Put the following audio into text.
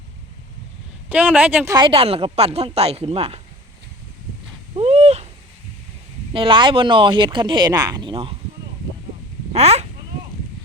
จังไดจังไถดันแล้วก็ปั่นทางใต้ขึ้นมา อู้ ในหลายบ่นอเฮ็ดคันเทนานี่เนาะ ฮะ